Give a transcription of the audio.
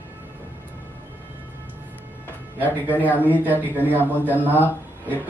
या ठिकाणी आम्ही त्या ठिकाणी आपण त्यांना एक.